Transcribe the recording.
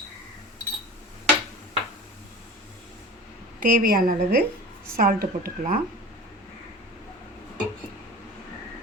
தேவையான அளவு சால்ட்டு போட்டுக்கலாம்.